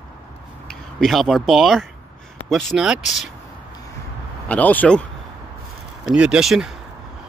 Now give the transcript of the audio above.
We have our bar with snacks and also a new addition.